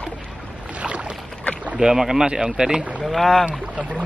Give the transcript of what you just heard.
Udah makan nasi Abang tadi? Udah Bang, campur.